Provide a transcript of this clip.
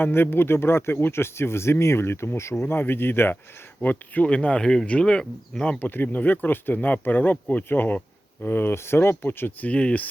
Не буде брати участі в зимівлі, тому що вона відійде. От цю енергію бджоли нам потрібно використати на переробку цього сиропу чи цієї.